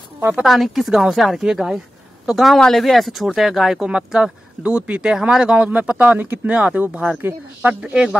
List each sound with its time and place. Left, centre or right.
0.4 s speech: centre; by 7.7 s right
7.8 s speech: centre